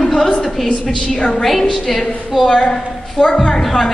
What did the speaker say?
Composed the piece, but she arranged it for four-part harmony.